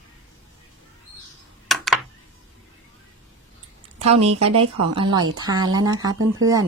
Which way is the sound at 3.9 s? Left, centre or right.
Right.